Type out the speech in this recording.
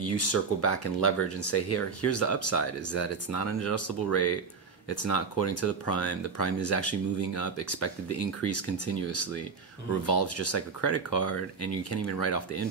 You circle back and leverage and say, here's the upside, is that it's not an adjustable rate. It's not according to the prime. The prime is actually moving up, expected to increase continuously, revolves just like a credit card, and you can't even write off the